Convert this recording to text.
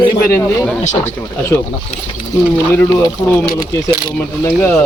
నీ పేరేంది? అశోక్. నువ్వు నిరుడు అప్పుడు మన కేసీఆర్ గవర్నమెంట్ ఉండగా.